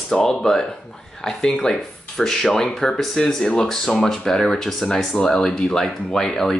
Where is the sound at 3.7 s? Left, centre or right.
Centre.